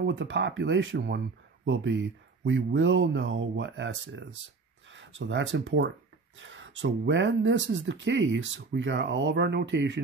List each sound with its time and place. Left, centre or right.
0.0 s speech: right